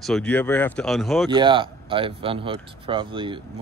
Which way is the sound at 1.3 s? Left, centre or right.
Centre.